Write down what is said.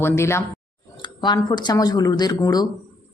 দিলাম, 1/4 চামচ হলুদের গুঁড়ো।